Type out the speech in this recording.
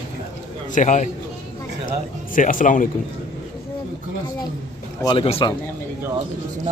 Say hi. Say assalamu alaikum. Walaikum salam.